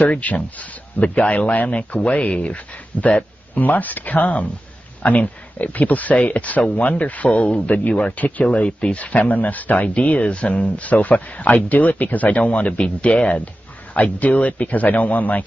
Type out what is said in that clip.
Resurgence, the Gylanic wave that must come. I mean, people say it's so wonderful that you articulate these feminist ideas and so forth. I do it because I don't want to be dead. I do it because I don't want my